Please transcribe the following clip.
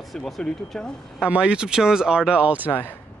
What's your YouTube channel? My YouTube channel is Arda Altinay.